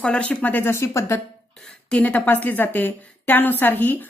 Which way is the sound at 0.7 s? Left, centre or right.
Left.